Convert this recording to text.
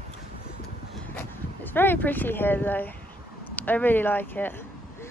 It's very pretty here though. I really like it.